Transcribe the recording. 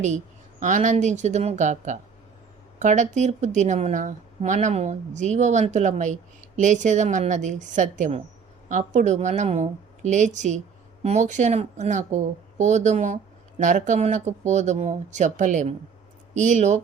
ఆనందించుదుము గాక. కడతీర్పు దినమున మనము జీవవంతులమై లేచెదమన్నది సత్యము. అప్పుడు మనము లేచి మోక్షమునకు పోదుమో నరకమునకు పోదుమో చెప్పలేము. ఈ లోక.